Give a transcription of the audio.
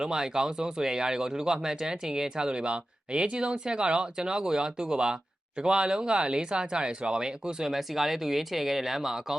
လုံးမှာအကောင်းဆုံးဆိုတဲ့အရာတွေကိုအတူတကွမှတ်တမ်းတင်ခဲ့ကြသူတွေပါ။အရေးကြီးဆုံးချက်ကတော့ကျွန်တော်ကိုရောသူ့ကိုပါတကမ္ဘာလုံးကလေးစားကြတယ်ဆိုတာပါပဲ။အခုဆိုရင်မက်ဆီကလည်းသူရွေးချယ်ခဲ့တဲ့လမ်းမှာအကောင်း